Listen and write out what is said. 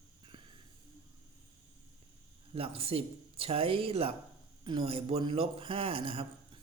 หลัก10ใช้หลักหน่วยบนลบ5นะครับ